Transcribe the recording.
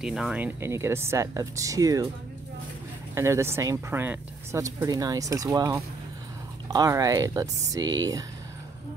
And you get a set of two, and they're the same print, so that's pretty nice as well. All right, let's see.